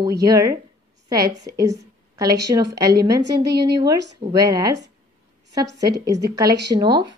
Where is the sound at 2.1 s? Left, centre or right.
Centre.